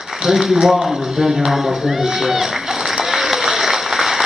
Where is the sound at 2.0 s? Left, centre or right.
Centre.